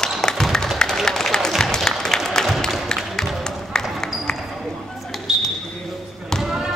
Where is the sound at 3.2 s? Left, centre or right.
Centre.